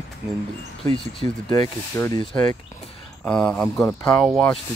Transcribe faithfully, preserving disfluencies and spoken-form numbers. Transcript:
And please excuse the deck, it's dirty as heck. Uh, I'm gonna power wash the